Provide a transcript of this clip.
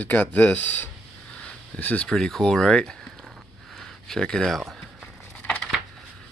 Got this. This is pretty cool, right? Check it out.